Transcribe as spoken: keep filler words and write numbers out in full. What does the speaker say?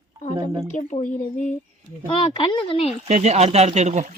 ஆரம்பிக்க போகிறது. ஆ, கண்ணு தானே. சரி சரி, அடுத்து அடுத்து எடுப்போம்.